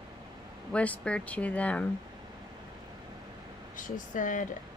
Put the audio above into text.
Whisper to them. She said,